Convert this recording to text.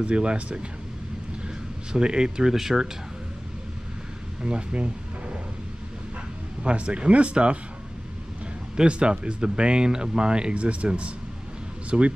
The elastic. So they ate through the shirt and left me the plastic. And this stuff is the bane of my existence. So we